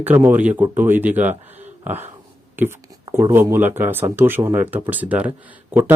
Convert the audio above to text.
ವಿಕ್ರಮ್ ಅವರಿಗೆ ಕೊಟ್ಟು ಇದೀಗ ಗಿಫ್ಟ್ ಕೊಡುವ ಮೂಲಕ ಸಂತೋಷವನ್ನು ವ್ಯಕ್ತಪಡಿಸಿದ್ದಾರೆ. ಕೊಟ್ಟ.